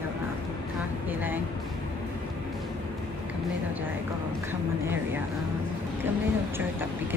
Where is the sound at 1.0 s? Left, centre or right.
Centre.